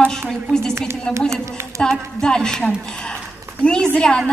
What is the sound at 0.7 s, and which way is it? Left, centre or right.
Speech, right.